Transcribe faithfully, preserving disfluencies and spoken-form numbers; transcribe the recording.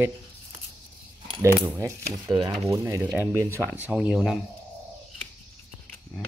Đầy đủ hết. Một tờ a bốn này được em biên soạn sau nhiều năm.